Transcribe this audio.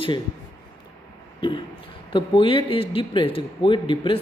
છે. તો poet is depressed, poet depress.